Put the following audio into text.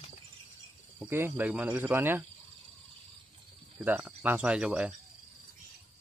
Oke, bagaimana keseruannya? Kita langsung aja coba ya.